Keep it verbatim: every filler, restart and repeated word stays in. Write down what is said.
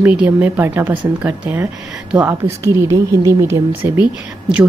Medium में पढ़ना पसंद करते हैं तो आप उसकी रीडिंग हिंदी मीडियम से भी जो।